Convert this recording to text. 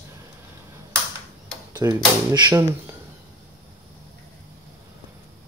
Take the ignition.